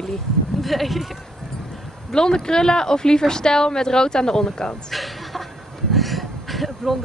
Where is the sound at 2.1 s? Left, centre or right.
Centre.